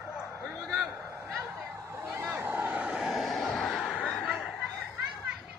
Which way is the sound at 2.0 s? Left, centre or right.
Right.